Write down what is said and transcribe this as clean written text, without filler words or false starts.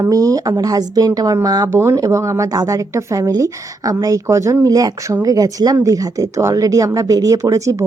আমি, আমার হাজবেন্ড, আমার মা, বোন এবং আমার দাদার একটা ফ্যামিলি, আমরা এই কজন মিলে একসঙ্গে গেছিলাম দীঘাতে। তো অলরেডি আমরা বেরিয়ে পড়েছি।